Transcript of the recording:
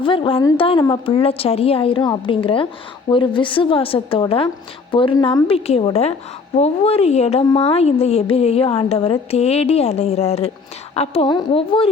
அவர் வந்தால் நம்ம பிள்ளை சரியாயிரும் அப்படிங்கிற ஒரு விசுவாசத்தோட, ஒரு நம்பிக்கையோட ஒவ்வொரு இடமா இந்த எபிரேயு ஆண்டவரை தேடி அலைகிறாரு. அப்போ ஒவ்வொரு